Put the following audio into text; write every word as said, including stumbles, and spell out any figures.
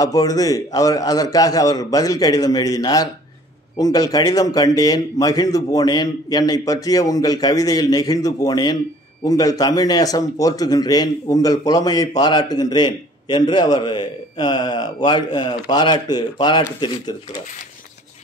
அப்பொழுது அவர் அதற்காக அவர் பதில் கடிதம் எழுதினார். உங்கள் கடிதம் கண்டேன், மகிழ்ந்து போனேன். என்னை பற்றிய உங்கள் கவிதையில் நெகிழ்ந்து போனேன். உங்கள் தமிழ்நேசம் போற்றுகின்றேன், உங்கள் புலமையை பாராட்டுகின்றேன் என்று அவர் வாழ் பாராட்டு பாராட்டு தெரிவித்திருக்கிறார்.